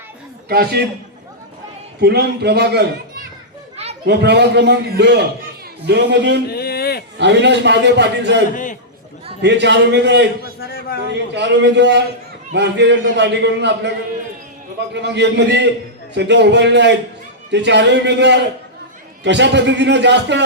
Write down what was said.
काशीद पूनम प्रभाकर व प्रभाग क्रमांक ड ड मधून अविनाश महादेव पाटील साहेब, हे चार उमेदवार आहेत. तर हे चार उमेदवार भारतीय जनता पार्टीकडून आपल्याकडे प्रभाग क्रमांक 1 मध्ये सध्या उभारलेले आहेत. ते चारही उमेदवार कशा पद्धतीनं जास्त.